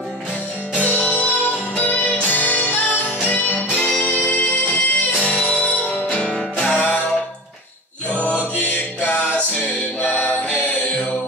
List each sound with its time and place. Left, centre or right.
0.7 s music: left
6.1 s music: centre
8.1 s music: left